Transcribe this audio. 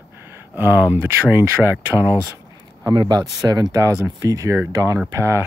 The train track tunnels. I'm at about 7,000 feet here at Donner Pass.